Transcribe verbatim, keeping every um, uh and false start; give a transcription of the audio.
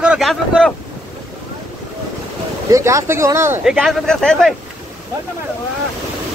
करो, गैस बंद करो। ये गैस ತೆಗಿ ಅಣ್ಣ. ये गैस बंद कर सैयद भाई।